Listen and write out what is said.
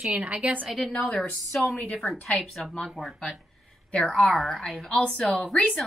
I guess I didn't know there were so many different types of mugwort, but there are. I've also recently